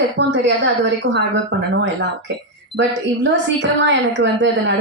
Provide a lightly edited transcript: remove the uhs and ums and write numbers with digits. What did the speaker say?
எப்பவும் தெரியாது. அது வரைக்கும் ஹார்ட் ஒர்க் பண்ணணும், எல்லாம் ஓகே. பட் இவ்வளோ சீக்கிரமாக எனக்கு வந்து அது.